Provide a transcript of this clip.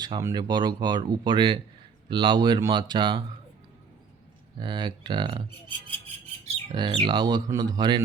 সামনে বড় ঘর, উপরে লাউয়ের মাচা, একটা লাউ এখনো ধরে।